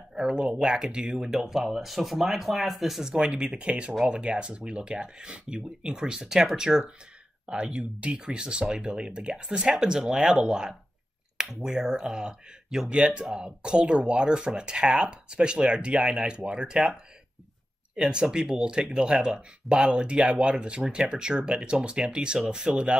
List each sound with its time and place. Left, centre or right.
0.1 s speech: centre
1.3 s speech: centre
3.1 s speech: centre
7.4 s speech: right
18.0 s speech: right